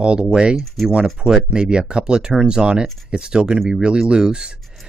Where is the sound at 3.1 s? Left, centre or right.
Centre.